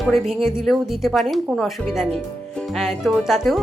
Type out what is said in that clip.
করে ভেঙে দিলেও দিতে পারেন, কোনো অসুবিধা নেই। তো তাতেও।